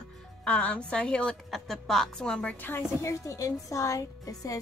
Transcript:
So here, look at the box one more time. So here's the inside. It says